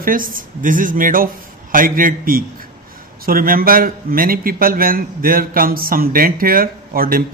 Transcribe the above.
This is made of high grade PEEK. So remember, many people, when there comes some dent here or dimple,